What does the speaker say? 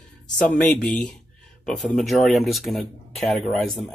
Some may be, but for the majority, I'm just going to categorize them